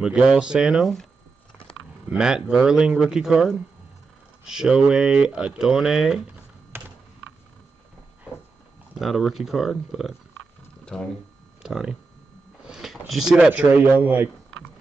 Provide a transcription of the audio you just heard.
Miguel Sano. Matt Verling rookie card. Shohei Ohtani. Not a rookie card, but Tiny. Tony. Did you see that Trae Young like